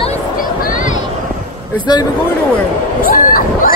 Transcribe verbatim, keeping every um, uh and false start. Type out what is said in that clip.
It's too high. It's not even going nowhere.